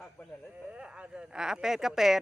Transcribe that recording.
แปดก็แปด